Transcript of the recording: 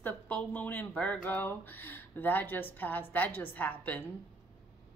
The full moon in Virgo that just passed, that just happened.